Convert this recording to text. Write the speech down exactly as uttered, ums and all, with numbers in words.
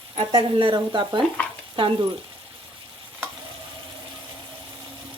आता घालणार आहोत आपण तांदूळ.